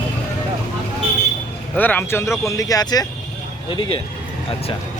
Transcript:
দাদা রামচন্দ্র কোন দিকে আছে? এদিকে। আচ্ছা।